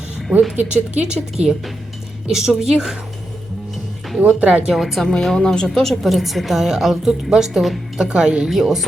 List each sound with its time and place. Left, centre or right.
0.5 s speech: right
0.9 s a woman's voice: right
4.2 s speech: right
4.6 s a woman's voice: centre
5.2 s a woman's voice: centre